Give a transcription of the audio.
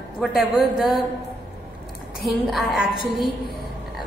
Whatever the thing I actually